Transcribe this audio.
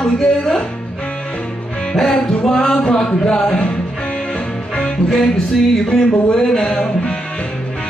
Alligator, after wild crocodile. Well, can't you see you're in my way now?